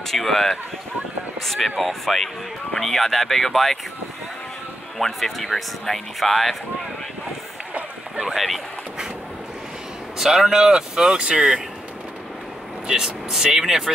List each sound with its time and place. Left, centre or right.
0.1 s speech: centre
4.9 s speech: centre
8.2 s speech: centre
10.1 s speech: centre
12.8 s speech: centre